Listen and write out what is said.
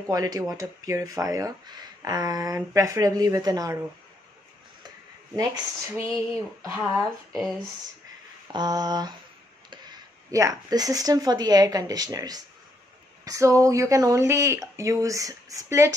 Quality water purifier, and preferably with an RO. Next we have is the system for the air conditioners. So you can only use split.